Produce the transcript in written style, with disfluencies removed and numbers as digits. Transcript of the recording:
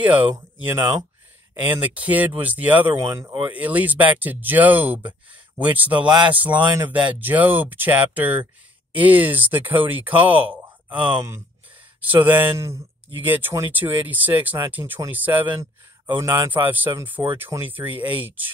You know, and the kid was the other one. Or it leads back to Job, which the last line of that Job chapter is the Cody call. So then you get 2286, 1927, 09574, 23H.